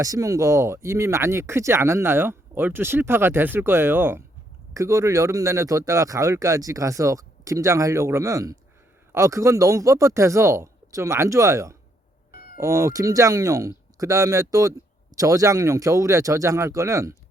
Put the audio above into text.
심은 거 이미 많이 크지 않았나요? 얼추 실파가 됐을 거예요. 그거를 여름 내내 뒀다가 가을까지 가서 김장하려고 그러면 그건 너무 뻣뻣해서 좀 안 좋아요. 김장용, 그 다음에 또 저장용, 겨울에 저장할 거는.